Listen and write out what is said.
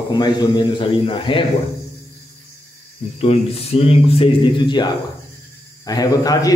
Mais ou menos ali na régua, em torno de 5, 6 litros de água. A régua tá